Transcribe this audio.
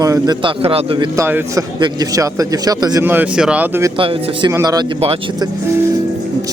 Не так радо вітаються, як дівчата. Дівчата зі мною всі радо вітаються, всі мене раді бачити.